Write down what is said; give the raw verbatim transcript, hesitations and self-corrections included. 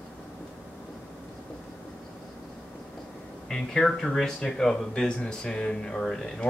And characteristic of a business in or an